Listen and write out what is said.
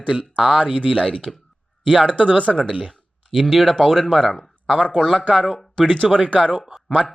ആ രീതിയിലായിരിക്കും. ഈ അടുത്ത ദിവസം കണ്ടില്ലേ, ഇന്ത്യയുടെ പൗരന്മാരാണ് അവർ, കൊള്ളക്കാരോ പിടിച്ചുപറിക്കാരോ മറ്റ്.